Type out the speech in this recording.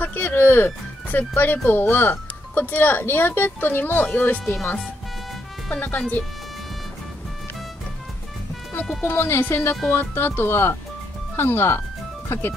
かける突っ張り棒はこちらリアベッドにも用意しています。こんな感じ。もうここもね、洗濯終わった後はハンガーかけ